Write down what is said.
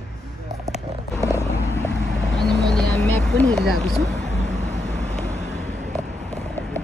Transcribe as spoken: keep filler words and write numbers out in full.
अनि मैले यहाँ म्याप पनि हेरिरहेको छु।